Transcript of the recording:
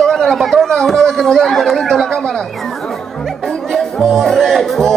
Gana la patrona una vez que nos dé el veredicto la cámara. Un tiempo.